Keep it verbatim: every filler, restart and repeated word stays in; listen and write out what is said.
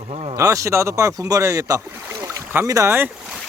아씨, 나도 빨리 분발해야겠다. 갑니다.